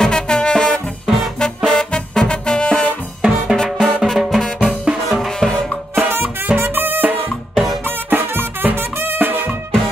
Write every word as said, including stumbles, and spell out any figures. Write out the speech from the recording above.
(no speech)